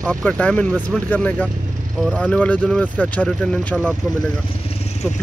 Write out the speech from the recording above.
आपका time investment करने का, और आने वाले दिनों में इसका अच्छा रिटर्न इंशाल्लाह आपको मिलेगा। तो।